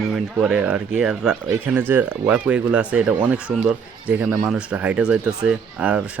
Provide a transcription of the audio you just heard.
করে আর কি। আর এখানে যে ওয়াকওয়েগুলো আছে এটা অনেক সুন্দর, যেখানে মানুষরা হাইটে যাইতেছে। আর।